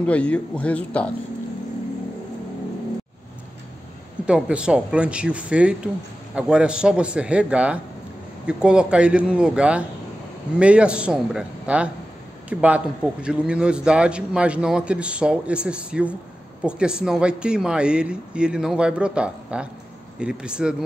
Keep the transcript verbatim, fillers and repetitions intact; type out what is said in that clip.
Aí o resultado. Então, pessoal, plantio feito. Agora é só você regar e colocar ele num lugar meia sombra, tá? Que bata um pouco de luminosidade, mas não aquele sol excessivo, porque senão vai queimar ele e ele não vai brotar, tá? Ele precisa de